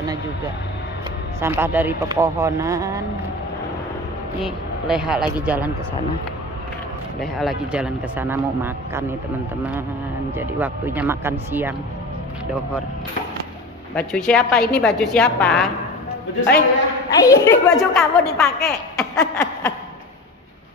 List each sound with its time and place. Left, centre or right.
1.4 s speech: centre
4.4 s a woman's voice: centre
7.3 s a woman's voice: centre
10.3 s speech: centre
13.9 s a woman's voice: centre
16.3 s a man's voice: left
17.1 s a woman's voice: centre
18.9 s a sound: centre